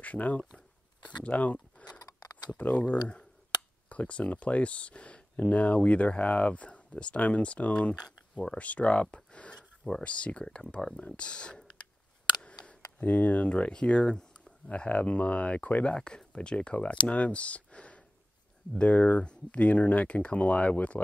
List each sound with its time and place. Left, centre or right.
0.0 s speech: left
12.4 s camera: left
13.0 s speech: left
14.9 s speech: left